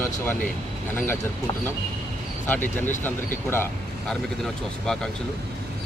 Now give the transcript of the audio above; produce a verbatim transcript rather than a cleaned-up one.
దినోత్సవాన్ని ఘనంగా జరుపుకుంటున్నాం. సాటి జర్నలిస్టులందరికీ కూడా కార్మిక దినోత్సవ శుభాకాంక్షలు.